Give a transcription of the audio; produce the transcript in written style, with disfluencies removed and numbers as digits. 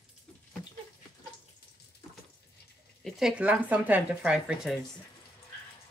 It takes long sometimes to fry fritters.